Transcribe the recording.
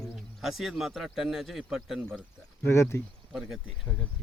ಹಸಿದು ಮಾತ್ರ ಟನ್ನೇಜು 20 ಟನ್ ಬರುತ್ತೆ. ಪ್ರಗತಿ. ಪ್ರಗತಿ. ಪ್ರಗತಿ.